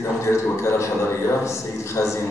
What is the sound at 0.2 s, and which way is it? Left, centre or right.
A man's voice, left.